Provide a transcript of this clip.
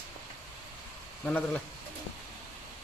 ನನ್ನ ಹತ್ರಲ್ಲ.